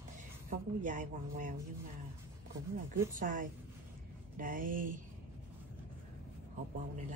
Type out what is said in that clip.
Không có dài ngoằn ngoèo nhưng mà cũng là good size. Đây, hột bầu này là.